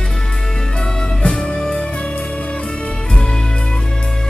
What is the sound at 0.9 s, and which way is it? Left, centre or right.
Music, centre.